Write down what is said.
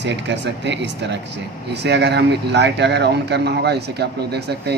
Set कर सकते हैं इस तरह से। इसे अगर हम लाइट अगर ऑन करना होगा, जैसे कि आप लोग देख सकते हैं।